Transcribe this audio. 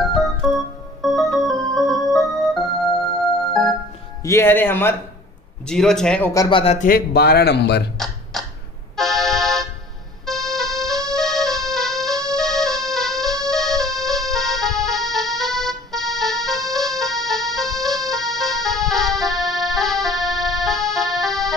ये हरे हमर 06। ओकर बाद आथे 12 नंबर।